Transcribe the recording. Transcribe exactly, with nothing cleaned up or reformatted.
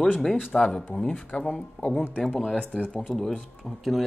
Bem estável, por mim ficava algum tempo no i O S treze ponto dois, que não ia.